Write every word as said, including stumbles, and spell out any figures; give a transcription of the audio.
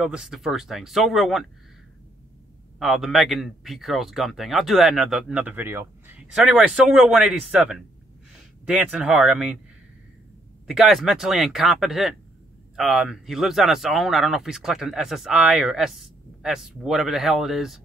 This is the first thing. So Real One. Oh, the Megan P. Curls gum thing. I'll do that in another, another video. So anyway, So Real one eighty-seven. Dancing hard. I mean, the guy's mentally incompetent. Um, he lives on his own. I don't know if he's collecting S S I or S, S whatever the hell it is.